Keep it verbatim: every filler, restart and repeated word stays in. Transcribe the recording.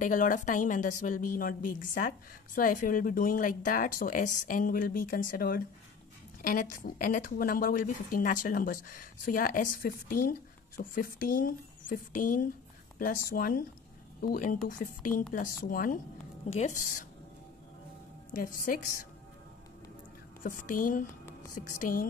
Take a lot of time and this will be not be exact. So if you will be doing like that, so S N will be considered, nth, nth number will be fifteen natural numbers. So yeah, S fifteen, so fifteen, fifteen plus one, two into fifteen plus one gives, gives six, fifteen, sixteen.